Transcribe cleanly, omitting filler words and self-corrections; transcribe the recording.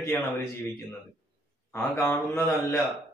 അവർ ജീവിക്കുന്നത്. ആ കാണുന്നതല്ല.